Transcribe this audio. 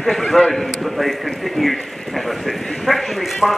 Different versions, but they've continued ever since. Exceptionally smart.